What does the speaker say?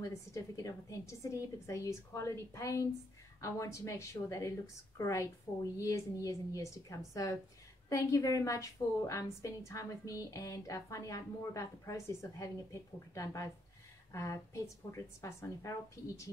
With a certificate of authenticity because I use quality paints. I want to make sure that it looks great for years and years and years to come. So thank you very much for spending time with me and finding out more about the process of having a pet portrait done by Pets Portraits by Sonia Farrell, PET.